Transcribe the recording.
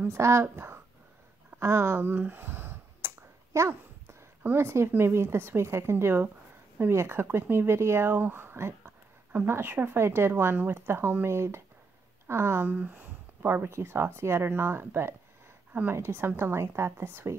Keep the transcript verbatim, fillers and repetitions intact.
Thumbs up. Um, yeah, I'm gonna see if maybe this week I can do maybe a cook with me video. I, I'm not sure if I did one with the homemade um, barbecue sauce yet or not, but I might do something like that this week.